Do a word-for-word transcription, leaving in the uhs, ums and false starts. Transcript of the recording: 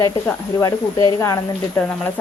ഒരുപാട് കൂട്ടുകാർ കാണുന്നുണ്ട് കേട്ടോ നമ്മളെ.